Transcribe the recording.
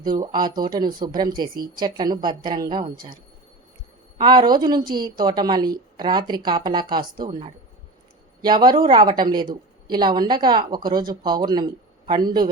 ఆ తోటను శుభ్రం చేసి చెట్లను భద్రంగా ఉంచారు. ఆ రోజు నుంచి తోటమాలి రాత్రి కాపలా కాస్తూ ఉన్నాడు. ఎవరూ రావటం లేదు. ఇలా ఉండగా ఒకరోజు పౌర్ణమి పండు.